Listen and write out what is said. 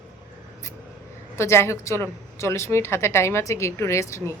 তো যাই হোক, চলুন, 40 মিনিট হাতে টাইম আছে, গিয়ে একটু রেস্ট নিই।